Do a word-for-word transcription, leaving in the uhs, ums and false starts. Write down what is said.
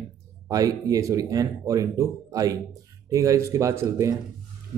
आई, ये sorry N और into आई। ठीक है, उसके बाद चलते हैं।